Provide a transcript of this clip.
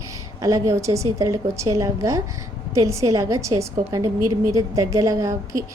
అలాగే వచ్చేసి ఇతరులకు వచ్చేలాగా తెలిసేలాగా చేసుకోకండి. మీరు మీరే దగ్గరకి.